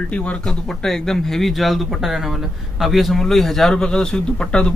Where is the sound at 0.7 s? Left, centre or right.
Centre.